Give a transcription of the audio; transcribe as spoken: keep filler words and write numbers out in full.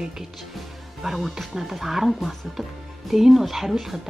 Гэж бараг өдөрт надаас арван хүн асуудаг. Тэгээ энэ бол хариулахад.